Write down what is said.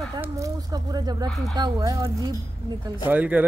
पता है मुंह उसका पूरा जबड़ा टूटा हुआ है और जीभ निकल गई। साहिल कह रहा।